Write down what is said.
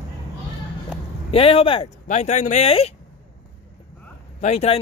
E aí, Roberto? Vai entrar aí no meio aí? Vai entrar aí.